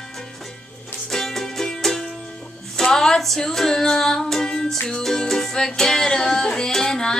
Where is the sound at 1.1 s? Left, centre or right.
Centre.